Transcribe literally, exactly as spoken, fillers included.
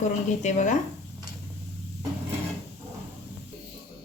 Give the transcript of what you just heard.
करून घेते बघा.